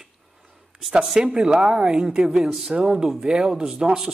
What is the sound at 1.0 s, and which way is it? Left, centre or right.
Speech, centre.